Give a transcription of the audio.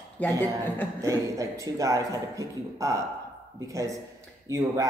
Yeah, I did. And they, like, two guys had to pick you up because you were wrapped.